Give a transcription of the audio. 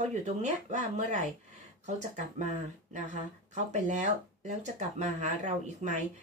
อยู่ตรงเนี้ยว่าเมื่อไหร่เขาจะกลับมานะคะเขาไปแล้วแล้วจะกลับมาหาเราอีกไหม